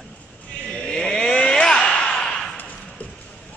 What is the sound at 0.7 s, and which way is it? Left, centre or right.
Vehicle, centre.